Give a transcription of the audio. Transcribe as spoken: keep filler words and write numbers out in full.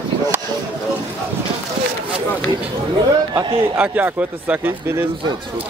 Aqui, aqui a conta, isso aqui, beleza? duzentos.